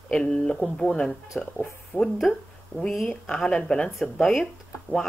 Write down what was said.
ال component of food وعلى ال balanced diet. وعلى.